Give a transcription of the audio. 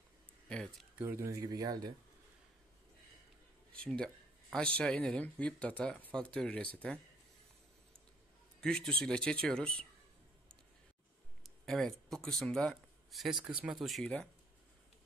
Evet, gördüğünüz gibi geldi. Şimdi aşağı inelim. Wipe Data Factory Reset'e. Güç tuşuyla çekiyoruz. Evet, bu kısımda ses kısma tuşuyla.